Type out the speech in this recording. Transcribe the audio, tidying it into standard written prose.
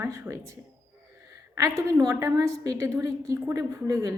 মাস হয়েছে, আর তুমি 9টা মাস পেটে ধরে কি করে ভুলে গেলে?